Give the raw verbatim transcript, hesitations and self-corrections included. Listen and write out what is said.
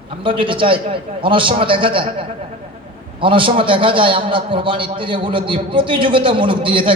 আমরা যদি চাই, অনেক সময় দেখা যায় অনেক সময় দেখা যায় আমরা কোরবানি ইত্যাদি এগুলো দিয়ে প্রতিযোগিতামূলক দিয়ে থাকি।